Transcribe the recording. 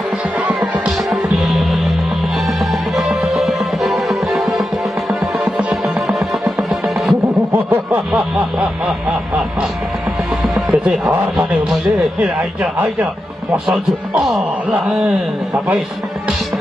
त्यसै हर खाने हो मैले। आइज आइज, म सल्छु। ल तपाईँ।